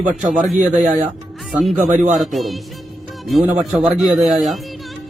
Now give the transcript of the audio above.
ഭൂരിപക്ഷ വർഗീയതയായ സംഘപരിവാരത്തോടും ന്യൂനപക്ഷ വർഗീയതയായ